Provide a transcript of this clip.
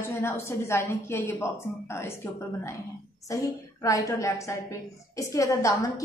जो है ना उससे डिजाइनिंग किया, ये बॉक्सिंग इसके ऊपर बनाए हैं, सही, राइट और लेफ्ट साइड पे। इसके अगर दामन की।